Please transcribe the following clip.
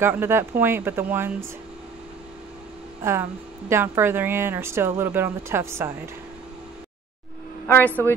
Gotten to that point, but the ones down further in are still a little bit on the tough side. Alright, so we